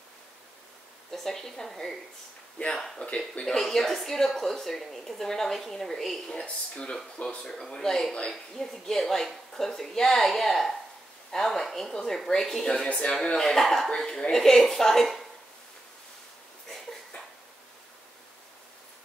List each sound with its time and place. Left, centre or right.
1.1 s a woman's voice: centre
6.3 s speech: left
7.4 s a woman's voice: centre
12.8 s a woman's voice: left; by 15.2 s centre